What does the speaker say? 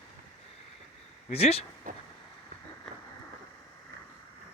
Widzisz?